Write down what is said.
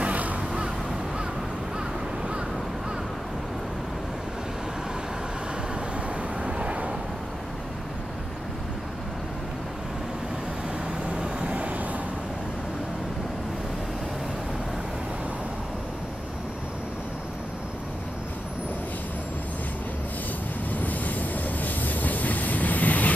(no speech)